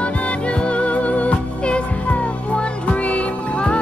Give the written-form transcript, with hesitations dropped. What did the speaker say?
Do is have one dream.